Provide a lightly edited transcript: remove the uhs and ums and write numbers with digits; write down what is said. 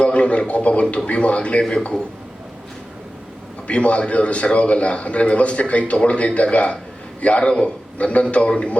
ನಿಜವಾಗ್ಲೂ ನನಗೆ ಕೋಪ ಬಂತು, ಭೀಮಾ ಆಗಲೇಬೇಕು, ಭೀಮಾ ಆಗದೆ ಹೋದ್ರೆ ಸರಿ ಹೋಗಲ್ಲ. ಅಂದರೆ ವ್ಯವಸ್ಥೆ ಕೈ ತಗೊಳ್ಳದೇ ಇದ್ದಾಗ ಯಾರೋ ನನ್ನಂಥವ್ರು ನಿಮ್ಮ.